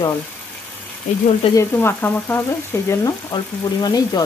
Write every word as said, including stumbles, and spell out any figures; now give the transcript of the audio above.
জল। এই ঝোলটা যেহেতু মাখা মাখা হবে সেই জন্য অল্প পরিমাণেই জল।